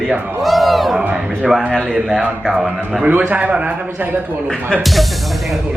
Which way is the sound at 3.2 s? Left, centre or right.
Right.